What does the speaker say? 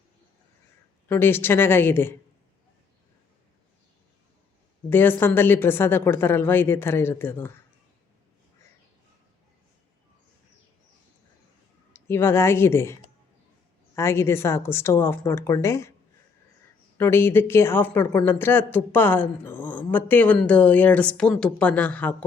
ನೋಡಿ ಎಷ್ಟು ಚೆನ್ನಾಗಾಗಿದೆ. ದೇವಸ್ಥಾನದಲ್ಲಿ ಪ್ರಸಾದ ಕೊಡ್ತಾರಲ್ವ, ಇದೇ ಥರ ಇರುತ್ತೆ ಅದು. ಇವಾಗ ಆಗಿದೆ, ಆಗಿದೆ ಸಾಕು. ಸ್ಟವ್ ಆಫ್ ಮಾಡಿಕೊಂಡೆ. ನೋಡಿ, ಇದಕ್ಕೆ ಆಫ್ ಮಾಡ್ಕೊಂಡ ನಂತರ ತುಪ್ಪ ಮತ್ತೆ ಒಂದು 2 ಸ್ಪೂನ್ ತುಪ್ಪನ ಹಾಕೊ.